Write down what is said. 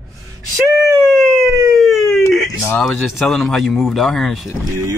Sheesh. No, I was just telling them how you moved out here and shit. Yeah, you.